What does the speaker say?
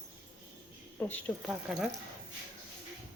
ಇಷ್ಟು ಉಪ್ಪು ಹಾಕೋಣ.